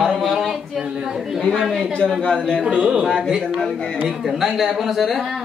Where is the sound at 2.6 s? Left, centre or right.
Right.